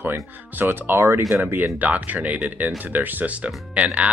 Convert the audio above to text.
So it's already going to be indoctrinated into their system. And